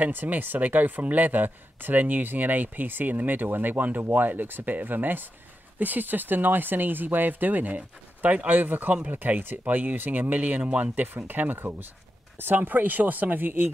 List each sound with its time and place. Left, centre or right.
0.0 s speech: right
10.6 s speech: centre
11.0 s speech: right